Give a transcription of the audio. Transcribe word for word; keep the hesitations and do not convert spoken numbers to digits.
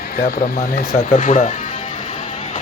त्याप्रमाणे साखरपुडा.